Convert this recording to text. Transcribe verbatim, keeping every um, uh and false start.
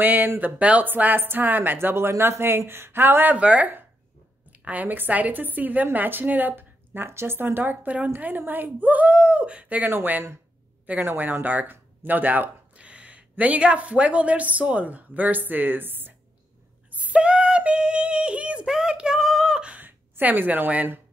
Win the belts last time at Double or Nothing. However, I am excited to see them matching it up, not just on Dark, but on Dynamite. Woohoo! They're gonna win. They're gonna win on Dark, no doubt. Then you got Fuego del Sol versus Sammy. He's back, y'all. Sammy's gonna win.